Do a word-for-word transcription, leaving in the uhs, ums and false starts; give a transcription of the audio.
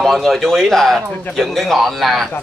Mọi người chú ý là dựng cái ngọn là.